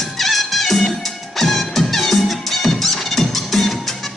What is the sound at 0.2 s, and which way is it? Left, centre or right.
Music, centre.